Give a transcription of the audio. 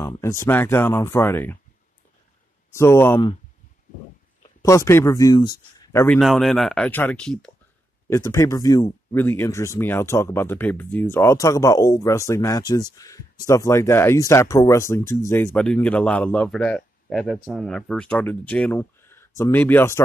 And SmackDown on Friday. So, plus pay-per-views. Every now and then I try to keep, if the pay-per-view really interests me, I'll talk about the pay-per-views, or I'll talk about old wrestling matches, stuff like that. I used to have Pro Wrestling Tuesdays, but I didn't get a lot of love for that at that time when I first started the channel. So maybe I'll start.